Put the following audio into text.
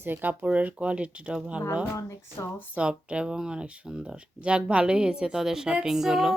কাপড়ের কোয়ালিটিটাও ভালো, অনেক সফট। সফট এবং অনেক সুন্দর। যাক, ভালোই হয়েছে তাদের শপিংগুলো।